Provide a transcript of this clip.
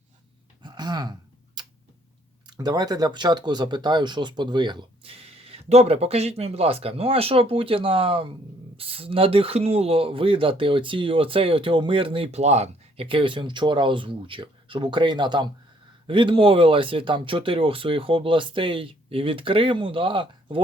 Давайте для початку запитаю, що сподвигло. Добре, покажіть мені, будь ласка, ну а що Путіна надихнуло видати оцей от його мирний план, який ось він вчора озвучив, щоб Україна там відмовилась від там чотирьох своїх областей і від Криму, да?